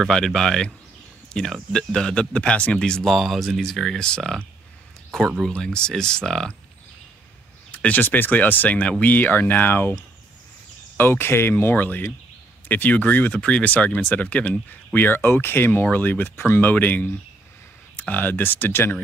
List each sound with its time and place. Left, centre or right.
0.0 s speech: centre
3.1 s speech: centre
5.5 s speech: centre
7.7 s speech: left
11.0 s speech: left
13.3 s speech: centre; by 18.9 s left